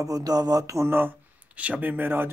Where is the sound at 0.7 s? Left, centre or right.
Right.